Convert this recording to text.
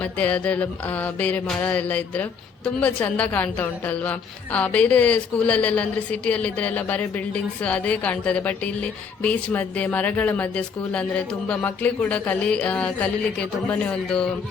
ಮತ್ತೆ ಅದೆಲ್ಲ ಬೇರೆ ಮರ ಎಲ್ಲ ಇದ್ರೆ ತುಂಬ ಚಂದ ಕಾಣ್ತಾ ಉಂಟಲ್ವಾ. ಬೇರೆ ಸ್ಕೂಲಲ್ಲೆಲ್ಲ ಅಂದರೆ ಸಿಟಿಯಲ್ಲಿದ್ದರೆ ಎಲ್ಲ ಬರೀ ಬಿಲ್ಡಿಂಗ್ಸ್ ಅದೇ ಕಾಣ್ತದೆ. ಬಟ್ ಇಲ್ಲಿ ಬೀಚ್ ಮಧ್ಯೆ, ಮರಗಳ ಮಧ್ಯೆ ಸ್ಕೂಲ್ ಅಂದರೆ ತುಂಬ ಮಕ್ಕಳಿಗೆ ಕೂಡ ಕಲೀಲಿಕ್ಕೆ ತುಂಬಾನೇ ಒಂದು.